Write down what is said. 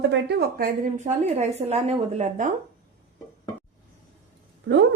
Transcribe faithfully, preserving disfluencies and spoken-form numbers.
పెట్టి ఒక ఐదు నిమిషాలు ఈ రైస్ ఇలానే వదిలేద్దాం. ఇప్పుడు.